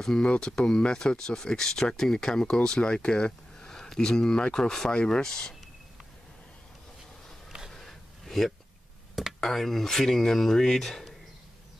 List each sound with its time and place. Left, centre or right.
0.0 s speech: centre
7.7 s a sound: centre
9.4 s speech: centre